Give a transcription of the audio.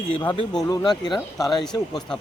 যেভাবে বলো না কেনা, তারা এসে উপস্থাপন।